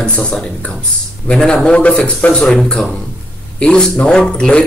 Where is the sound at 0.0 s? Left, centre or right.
Centre.